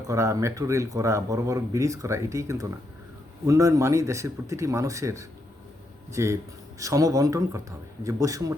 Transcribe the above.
করা, metro rail করা, বড় বড় ব্রিজ করা, এটাই কিন্তু না। উন্নয়ন মানেই দেশের প্রতিটি মানুষের যে সমবন্টন করতে হবে, যে বৈষম্য।